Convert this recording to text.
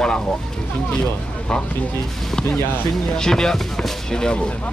啦吼。熏鸡无？啊？熏鸡，熏鸭。熏鸭，熏鸭无。